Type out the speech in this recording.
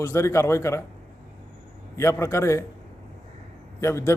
फौजदारी कारवाई करा. या प्रकारे या विद्यापीठ.